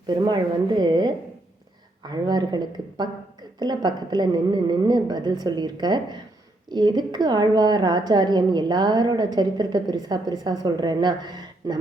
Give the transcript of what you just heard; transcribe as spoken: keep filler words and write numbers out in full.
பெருமாள் வந்து ஆழ்வார்களுக்கு பக்கத்தில் பக்கத்தில் நின்று நின்று பதில் சொல்லியிருக்கார். எதுக்கு ஆழ்வார் ஆச்சாரியன் எல்லாரோட சரித்திரத்தை பெருசாக பெருசாக சொல்கிறேன்னா,